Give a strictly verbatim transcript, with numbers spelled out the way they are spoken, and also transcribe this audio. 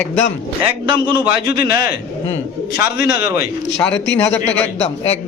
একদম। একদম কোনো ভাই যদি নেয় হুম সাড়ে তিন হাজার ভাই। সাড়ে তিন হাজার টাকা। ভাই। একদম। এক।